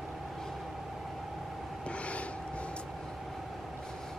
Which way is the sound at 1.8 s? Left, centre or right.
Left.